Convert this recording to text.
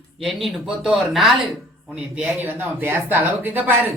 எண்ணி 31 நாள் உன்னை தேடி வந்து அவன் பேசுற அளவுக்கு இங்க பாரு.